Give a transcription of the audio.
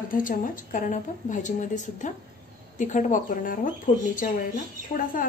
अर्धा चमच, कारण आपण भाजीमध्ये सुद्धा तिखट वापरणार आहोत फोडणीच्या वेळेला. थोडासा.